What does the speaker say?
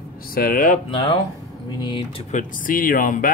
Set it up now. We need to put cdrom back.